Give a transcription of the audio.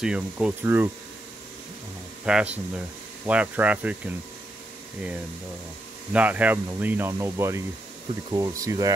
See them go through, passing the lap traffic and not having to lean on nobody. Pretty cool to see that.